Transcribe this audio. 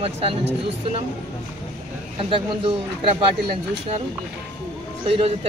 సంవత్సరాల నుంచి చూస్తున్నాం. అంతకుముందు ఇతర పార్టీలను చూసినారు. సో ఈరోజు.